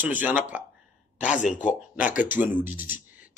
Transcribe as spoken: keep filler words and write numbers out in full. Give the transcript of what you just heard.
So anapa thousand kɔ na aka two hundred odididi.